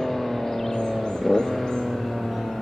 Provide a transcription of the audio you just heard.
(no speech)